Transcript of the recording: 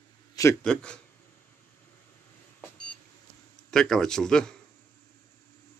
Çıktık. Tekrar açıldı.